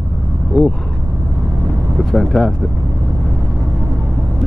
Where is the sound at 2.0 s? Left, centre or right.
Centre.